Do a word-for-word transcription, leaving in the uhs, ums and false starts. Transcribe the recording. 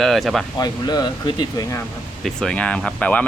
ใช่ป่ะ Oil cooler คือติดสวยงามครับ ติดสวยงามครับแปลว่า